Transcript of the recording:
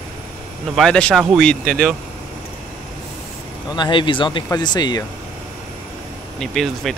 Não vai deixar ruído, entendeu? Então na revisão tem que fazer isso aí, ó. Limpeza do freio.